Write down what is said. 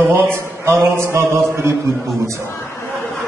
Տված առանց կադաստրի թույլտվության։